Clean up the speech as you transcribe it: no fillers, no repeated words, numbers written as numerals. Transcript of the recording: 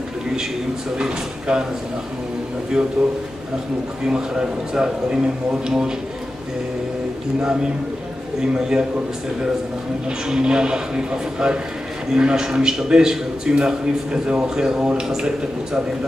כללי שאם צריך שחקן אז אנחנו נביא אותו, אנחנו עוקבים אחרי הקבוצה, הדברים הם מאוד מאוד דינמיים, ואם יהיה הכל בסדר אז אנחנו אין לנו שום עניין להחליף אף אחד, ואם משהו משתבש ורוצים להחליף כזה או אחר או לחזק את הקבוצה בעמדה.